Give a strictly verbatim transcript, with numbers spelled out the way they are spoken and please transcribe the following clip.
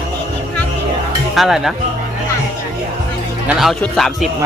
อะไรนะ งั้นเอาชุด สามสิบมา